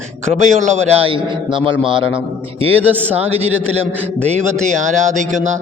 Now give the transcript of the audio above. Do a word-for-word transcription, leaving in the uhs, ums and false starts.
കൃപയുള്ളവരായി നമ്മൾ മാറണം. ഏത് സാഹചര്യത്തിലും ദൈവത്തെ ആരാധിക്കുന്ന.